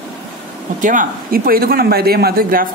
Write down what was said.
ஓகேவா? இப்போ இதுக்கும் நம்ம இதே மாதிரி கிராஃப்.